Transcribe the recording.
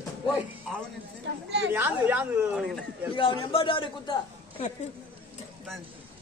ஓய். யாந்து யாந்து. ಈಗ ಅವನ್ ಎಂಬಾಡಿ ಕುತ್ತ.